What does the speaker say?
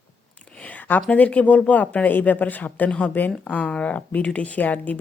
আপনাদেরকে বলবো আপনারা এই ব্যাপারে সাবধান হবেন আর ভিডিওটি শেয়ার দিবেন।